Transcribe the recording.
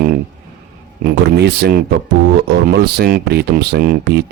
Gurmeet Singh Pappu, Urmil Singh, Pritam Singh.